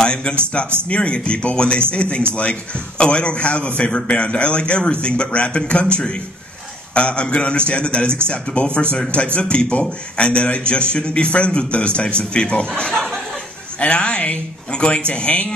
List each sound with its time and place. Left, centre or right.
0.0 s a man's voice: left
12.9 s speech: centre
13.7 s a man's voice: left